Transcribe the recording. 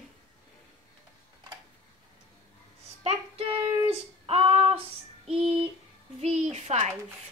Spectres REV5.